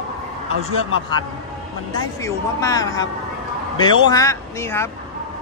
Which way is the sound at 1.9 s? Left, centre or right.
Centre.